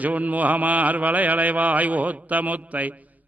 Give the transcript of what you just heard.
சூன்முகமார் வளையலைவாய் ஓத்த முத்தை.